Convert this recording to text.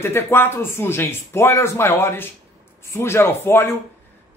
84 surgem spoilers maiores, surge aerofólio.